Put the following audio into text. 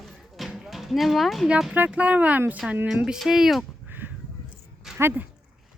Ne var? Yapraklar varmış annem. Bir şey yok. Hadi.